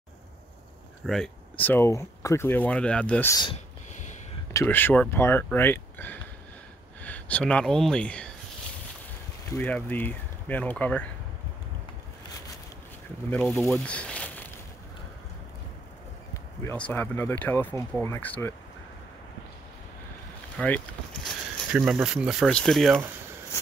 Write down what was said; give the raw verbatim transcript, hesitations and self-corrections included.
Right, so quickly I wanted to add this to a short part, right? So not only do we have the manhole cover in the middle of the woods, we also have another telephone pole next to it. All right, if you remember from the first video,